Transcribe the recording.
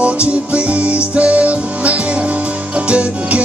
Won't you please tell the man I didn't care.